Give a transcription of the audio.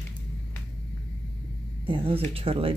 Yeah, those are totally